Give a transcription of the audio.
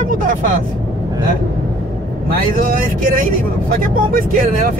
Mudar fácil, né? Mas a isqueira aí, só que é bom pra isqueira, né? Ela